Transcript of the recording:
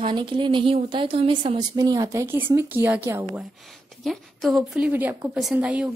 के लिए नहीं होता है तो हमें समझ में नहीं आता है कि इसमें किया क्या हुआ है, ठीक है। तो होपफुली वीडियो आपको पसंद आई होगी।